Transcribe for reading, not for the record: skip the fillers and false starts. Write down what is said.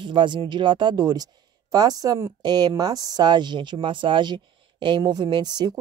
Vasinhos dilatadores. Faça massagem, gente, massagem em movimentos circulares.